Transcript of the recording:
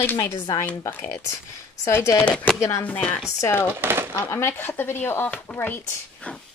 Like my design bucket. So I did pretty good on that. So I'm going to cut the video off right.